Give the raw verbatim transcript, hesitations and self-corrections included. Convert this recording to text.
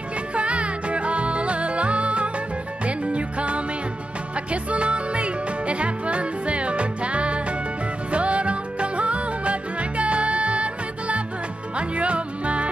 And cried, you're all alone. Then you come in, a kissing on me. It happens every time. So don't come home a drinking with loving on your mind.